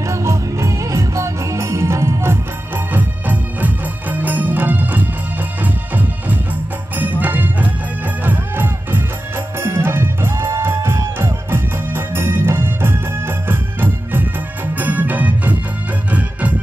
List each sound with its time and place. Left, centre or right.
0.0 s music: right
2.9 s music: right